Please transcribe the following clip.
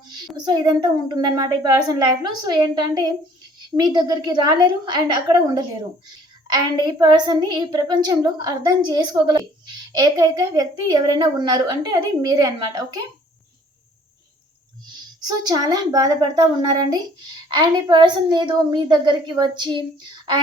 So ఇదంతా ఉంటుందన్నమాట ఈ పర్సన్ లైఫ్లో. సో ఏంటంటే మీ దగ్గరికి రాలేరు అండ్ అక్కడ ఉండలేరు. అండ్ ఈ పర్సన్ని ఈ ప్రపంచంలో అర్థం చేసుకోగల ఏకైక వ్యక్తి ఎవరైనా ఉన్నారు అంటే అది మీరే అనమాట. ఓకే. సో చాలా బాధపడతా ఉన్నారండి. అండ్ ఈ పర్సన్ ఏదో మీ దగ్గరికి వచ్చి.